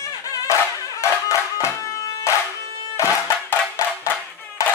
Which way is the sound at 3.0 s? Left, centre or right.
Left.